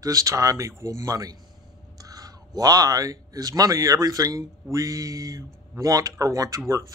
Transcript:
Does time equal money? Why is money everything we want or want to work